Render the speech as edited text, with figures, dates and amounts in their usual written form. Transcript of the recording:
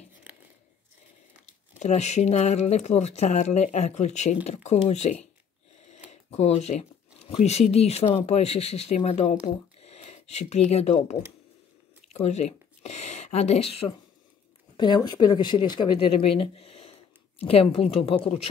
Trascinarle, portarle a quel centro, così, così. Qui si disfa, ma poi si sistema dopo, si piega dopo, così. Adesso spero che si riesca a vedere bene, che è un punto un po' cruciale.